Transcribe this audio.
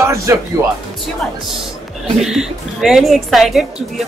Charged up you are. Too much. Really excited to be a